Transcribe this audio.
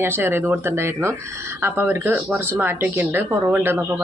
ഞാൻ ഷെയർ ചെയ്ത് കൊടുത്തിട്ടുണ്ടായിരുന്നു. അപ്പോൾ അവർക്ക് കുറച്ച് മാറ്റമൊക്കെ ഉണ്ട്, കുറവുണ്ടെന്നൊക്കെ.